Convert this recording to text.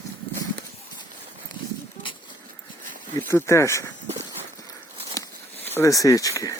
І тут теж лисички.